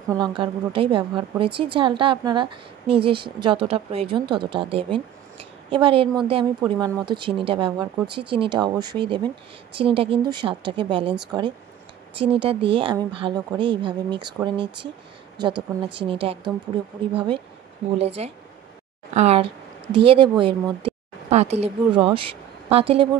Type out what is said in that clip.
লঙ্কার গুঁড়োটাই ব্যবহার করেছি। ঝালটা আপনারা নিজে যতটা প্রয়োজন ততটা দেবেন। এবার এর মধ্যে আমি পরিমাণ মতো চিনিটা ব্যবহার করছি। চিনিটা অবশ্যই দেবেন, চিনিটা কিন্তু স্বাদটাকে ব্যালেন্স করে। চিনিটা দিয়ে আমি ভালো করে এইভাবে মিক্স করে নিচ্ছি যতক্ষণ না চিনিটা একদম পুরোপুরিভাবে গলে যায়। আর দিয়ে দেবো এর মধ্যে পাতিলেবুর রস। পাতিলেবুর